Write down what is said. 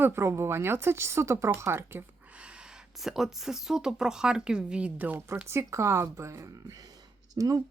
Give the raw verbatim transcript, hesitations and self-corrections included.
Випробування. Оце суто про Харків. Це, оце суто про Харків відео, про ці каби. Ну,